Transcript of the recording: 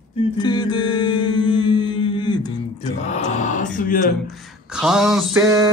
トゥドゥードゥンドゥン。あー、すげえ。完成。